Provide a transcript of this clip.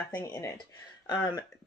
Nothing in it.